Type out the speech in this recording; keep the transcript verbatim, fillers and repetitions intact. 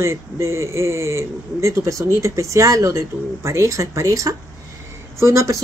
De, de, eh, de tu personita especial o de tu pareja, expareja. Fue una persona.